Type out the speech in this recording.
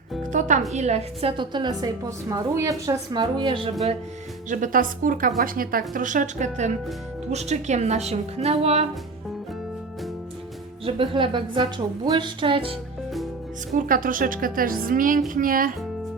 Kto tam ile chce, to tyle sobie posmaruje, przesmaruje, żeby ta skórka właśnie tak troszeczkę tym tłuszczykiem nasiąknęła, żeby chlebek zaczął błyszczeć. Skórka troszeczkę też zmięknie.